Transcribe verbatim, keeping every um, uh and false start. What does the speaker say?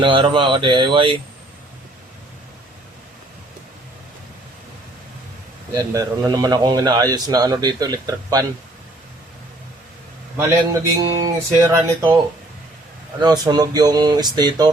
Ng araw mga ka-D I Y. Yan, meron na naman akong inaayos na ano dito, electric fan. Bali, ang naging sira nito, ano, sunog yung stator.